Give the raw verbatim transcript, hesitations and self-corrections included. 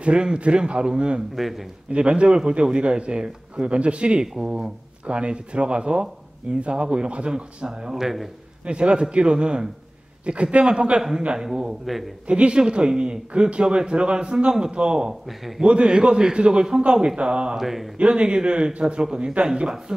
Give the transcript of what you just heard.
들은, 들은 바로는 네네. 이제 면접을 볼 때 우리가 이제 그 면접실이 있고 그 안에 이제 들어가서 인사하고 이런 과정을 거치잖아요. 네네. 근데 제가 듣기로는 이제 그때만 평가를 받는 게 아니고 네네. 대기실부터 이미 그 기업에 들어가는 순간부터 네. 모든 일거수일투족을 평가하고 있다. 네. 이런 얘기를 제가 들었거든요. 일단 이게 맞,